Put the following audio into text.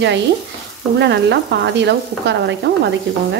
ஆகி உள்ளே நல்லா பாதி அளவு குக்கார வரைக்கும் வதக்கிக்கோங்க.